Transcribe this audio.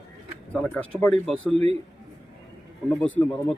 చాలా కష్టపడి బస్సుల్ని, ఉన్న బస్సుల్ని మరమ్మతు.